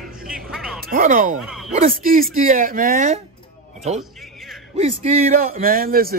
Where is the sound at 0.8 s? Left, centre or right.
Right.